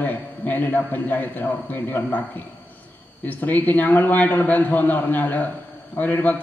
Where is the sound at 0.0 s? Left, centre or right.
Left.